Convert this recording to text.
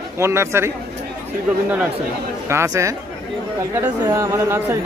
कौन nursery? Shri Govind nursery. कहाँ से है? कलकत्ता से है हमारा नर्सरी।